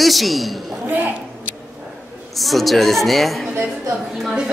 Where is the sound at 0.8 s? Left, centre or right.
Right.